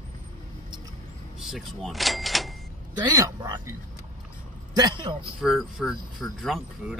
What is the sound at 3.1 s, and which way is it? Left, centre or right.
Speech, centre.